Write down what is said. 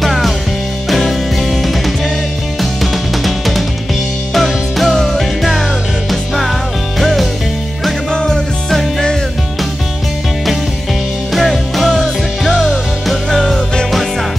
About being dead. Bugs going out of his mouth, rigor mortis setting in. Great was the color of it was a